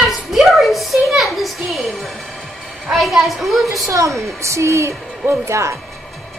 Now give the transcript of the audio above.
Guys, we are insane at this game. Alright, guys, I'm gonna just see what we got.